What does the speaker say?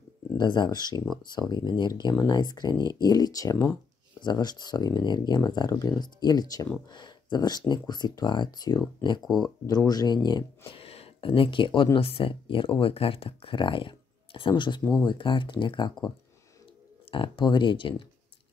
Da završimo sa ovim energijama najiskrenije, ili ćemo završiti s ovim energijama zarobljenost, ili ćemo završiti neku situaciju, neko druženje, neke odnose, jer ovo je karta kraja. Samo što smo u ovoj karti nekako povrijeđeni.